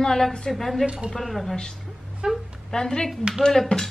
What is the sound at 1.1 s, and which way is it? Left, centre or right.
Speech, centre.